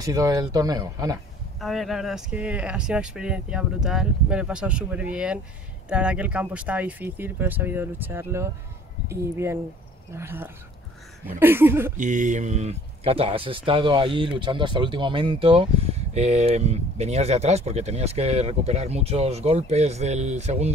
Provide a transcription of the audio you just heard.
Sido el torneo, Ana? A ver, la verdad es que ha sido una experiencia brutal, me lo he pasado súper bien. La verdad que el campo estaba difícil, pero he sabido lucharlo y bien, la verdad. Bueno, y Cata, has estado allí luchando hasta el último momento, venías de atrás porque tenías que recuperar muchos golpes del segundo.